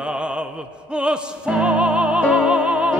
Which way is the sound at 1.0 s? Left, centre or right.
Right.